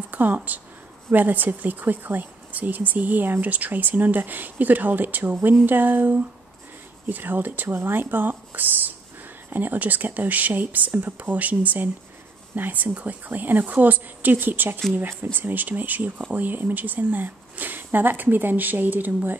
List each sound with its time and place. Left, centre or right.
0.1 s a woman's voice: right
11.3 s a woman's voice: right